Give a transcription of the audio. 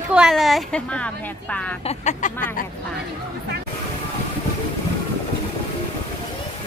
กลัวเลย มาแหกปาก มาแหกปาก